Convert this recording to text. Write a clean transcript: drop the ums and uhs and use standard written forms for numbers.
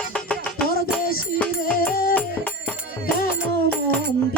পরদেশি রে কেন মন।